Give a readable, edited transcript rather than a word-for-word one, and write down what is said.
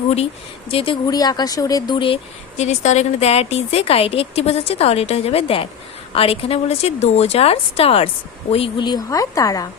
ঘুড়ি, যেহেতু ঘুড়ি আকাশে উড়ে দূরে জিনিস, তাহলে এখানে that is a kite, একটি বোঝাচ্ছে, তাহলে এটা হয়ে যাবে দ্যাট. আর এখানে বলেছে those are stars, ওইগুলি হয় তারা।